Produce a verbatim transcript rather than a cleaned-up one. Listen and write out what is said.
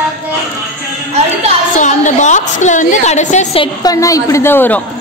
So அந்த பாக்ஸ்ல வந்து கடைசியாக செட் பண்ணால் இப்படி தான் வரும்.